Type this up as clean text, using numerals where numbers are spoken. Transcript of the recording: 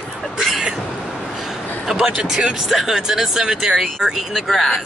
A bunch of tombstones in a cemetery are eating the grass.